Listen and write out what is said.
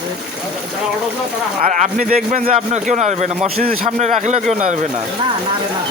আর আপনি দেখবেন যে আপনার কেউ নাড়বে না, মসজিদের সামনে রাখলেও কেউ নাড়বে না। না, না।